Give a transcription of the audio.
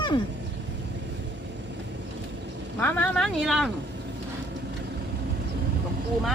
มามามานี่ล่ะ บอกกูมา